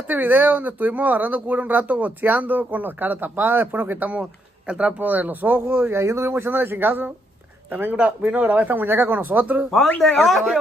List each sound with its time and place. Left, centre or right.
0.1 s speech: right
5.7 s speech: right
6.3 s speech: right
9.9 s a man's voice: centre